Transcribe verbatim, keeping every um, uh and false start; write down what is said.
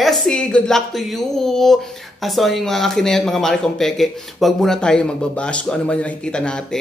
Essie, good luck to you! Ah, so yung mga kinayat, mga Mare kong Peke, wag muna tayo magbabash kung ano man yung nakikita natin.